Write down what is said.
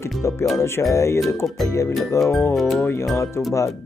कितना प्यारा सा है, ये देखो पहिया भी लगा। ओ यहाँ तो भाग।